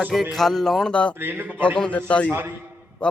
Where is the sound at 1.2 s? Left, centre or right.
Right.